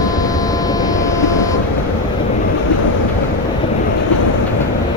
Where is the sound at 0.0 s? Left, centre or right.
Left.